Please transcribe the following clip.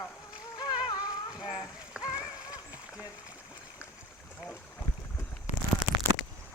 8 7 6 5.